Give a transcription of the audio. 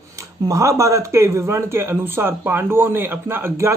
महाभारत के विवरण के अनुसार पांडवों ने अपना अज्ञात।